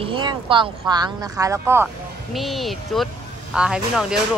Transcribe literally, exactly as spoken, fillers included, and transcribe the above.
แห้งกว้างขวางนะคะ แล้วก็มีจุดอ่าให้พี่น้องได้ร่วม